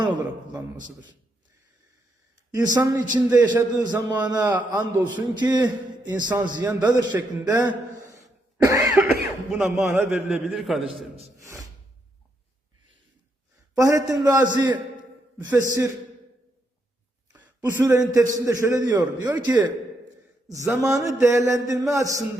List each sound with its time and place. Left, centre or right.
2.5 s a man's voice: centre
8.6 s cough: centre
9.5 s a man's voice: centre
11.3 s gasp: centre
13.7 s a man's voice: centre
17.3 s a sound: centre
18.1 s a man's voice: centre